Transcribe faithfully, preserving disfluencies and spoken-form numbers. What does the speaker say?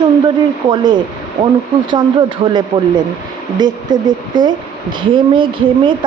সুন্দরীর কোলে অনুকূলচন্দ্র ঢলে পড়লেন। দেখতে দেখতে ঘেমে ঘেমে।